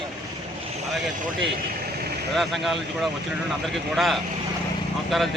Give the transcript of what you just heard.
అలాగే తోటి ప్రజా సంఘాల నుంచి కూడా వచ్చినటువంటి అందరికీ కూడా నమస్కారాలు.